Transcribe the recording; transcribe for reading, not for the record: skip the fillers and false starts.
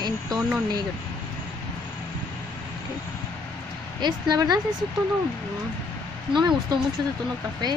En tono negro. Okay. La verdad ese tono no me gustó mucho, ese tono café.